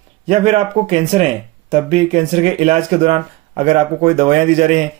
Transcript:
या फिर आपको कैंसर है तब भी कैंसर के इलाज के दौरान अगर आपको कोई दवाइयाँ दी जा रही हैं।